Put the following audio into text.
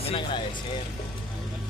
Agradecer.